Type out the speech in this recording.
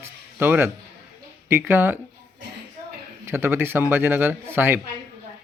चौऱ्यात टीका छत्रपती संभाजीनगर साहेब.